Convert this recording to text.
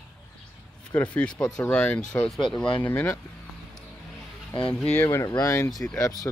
It's got a few spots of rain, so it's about to rain in a minute. And here, when it rains, it absolutely